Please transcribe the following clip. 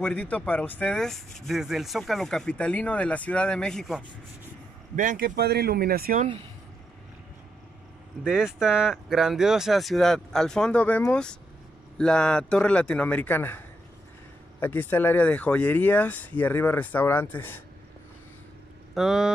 Recuerdito para ustedes desde el Zócalo Capitalino de la Ciudad de México. Vean qué padre iluminación de esta grandiosa ciudad. Al fondo vemos la Torre Latinoamericana. Aquí está el área de joyerías y arriba restaurantes.